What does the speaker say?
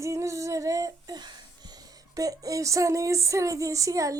Bildiğiniz üzere efsanevi star hediyesi geldi.